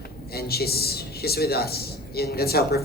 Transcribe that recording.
And she's with us. That's how